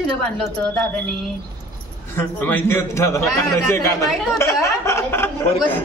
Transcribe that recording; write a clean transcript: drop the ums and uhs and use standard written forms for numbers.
बांधलं होतं दादानी. माहिती होतं दादाला काढायचंय का? माहित होतं. उगाच.